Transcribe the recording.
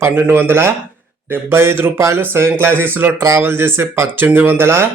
1275 రూపాయలు. Second class ఏసీలో travel చేస్తే 1800.